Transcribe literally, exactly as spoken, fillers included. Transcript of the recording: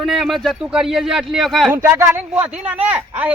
ને અમે જતું કરીએ છીએ આટલી વખત. ઊંચા ગાલીને બોધી ને આ.